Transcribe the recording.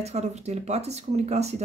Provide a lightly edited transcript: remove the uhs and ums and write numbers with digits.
Het gaat over telepathische communicatie.